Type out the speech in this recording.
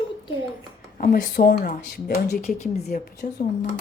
Ama sonra, şimdi önce kekimizi yapacağız, ondan.